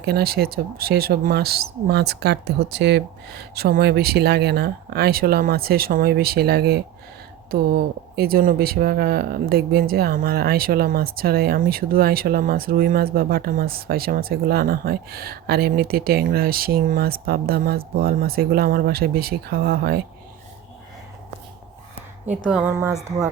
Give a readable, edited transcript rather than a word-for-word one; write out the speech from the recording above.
না, সেসব মাছ মাছ কাটতে হচ্ছে সময় বেশি লাগে না, আইশোলা মাছের সময় বেশি লাগে। তো এই জন্য বেশিরভাগ দেখবেন যে আমার আইশোলা মাছ ছাড়াই আমি শুধু আইশোলা মাছ, রুই মাছ বা বাটা মাছ, পাইসা মাছ এগুলো আনা হয়। আর এমনিতে ট্যাংরা, শিং মাছ, পাবদা মাছ, বোয়াল মাছ এগুলো আমার বাসায় বেশি খাওয়া হয়। এই তো আমার মাছ ধোয়া।